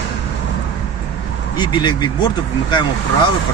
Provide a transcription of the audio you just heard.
І біля бікборду вмикаємо правий.